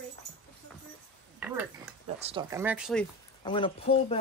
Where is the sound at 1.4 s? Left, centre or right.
Centre.